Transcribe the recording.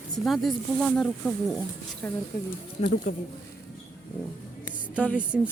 Ціна десь була на рукаву. О, чекай, на рукаві. На рукаву. О. 180.